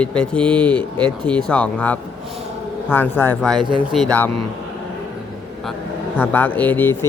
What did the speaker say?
ไปที่ ST2 ครับ ผ่านสายไฟเส้นสีดำ ผ่านปลั๊ก ADC.